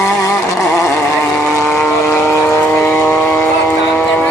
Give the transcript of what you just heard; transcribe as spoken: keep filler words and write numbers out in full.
รอบสามแสน